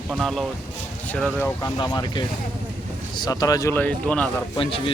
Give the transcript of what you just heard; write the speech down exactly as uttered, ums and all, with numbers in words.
आपण आलो आहोत शिरसगाव कांदा मार्केट, सतरा जुलै दोन हजार पंचवीस.